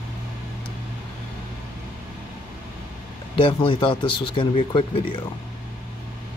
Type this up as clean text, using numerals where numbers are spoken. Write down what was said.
Definitely thought this was going to be a quick video.